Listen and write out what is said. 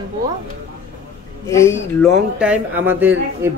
এই long time আমাদের এই।